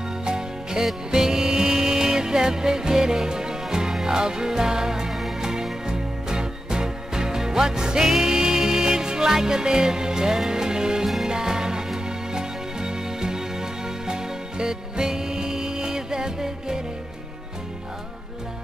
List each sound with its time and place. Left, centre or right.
0.2 s music: centre